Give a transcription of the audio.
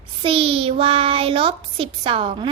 4y ลบ 12